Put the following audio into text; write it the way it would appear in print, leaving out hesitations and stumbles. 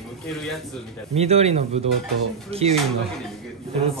緑のブドウとキウイのフルーツ。